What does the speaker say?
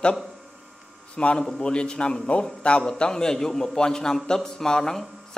ទិព្វស្មើនឹង9លានឆ្នាំមនុស្ស។ តាវតឹងមានអាយុ1000ឆ្នាំទិព្វស្មើនឹង